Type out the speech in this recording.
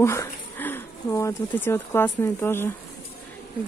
Вот эти вот классные тоже.